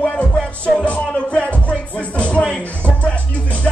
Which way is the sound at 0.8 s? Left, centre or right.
Left.